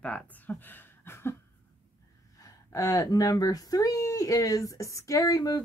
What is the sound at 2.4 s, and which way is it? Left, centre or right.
Speech, left.